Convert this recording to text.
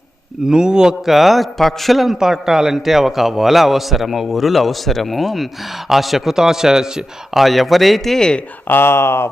నువ్వు ఒక పక్షులను పట్టాలంటే ఒక వల అవసరము, ఒరులు అవసరము. ఆ ఎవరైతే ఆ